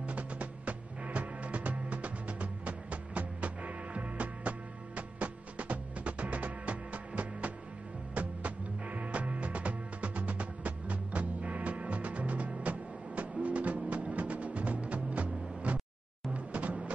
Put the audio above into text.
(no speech)